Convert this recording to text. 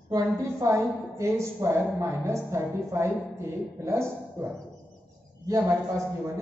25a square minus 35a plus 12, ये हमारे पास given है।